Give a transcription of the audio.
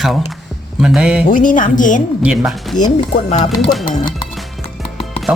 เขามันได้ อุ้ยนี่น้ำเย็น เย็นปะ เย็นมีกดมาเพิ่งกดมา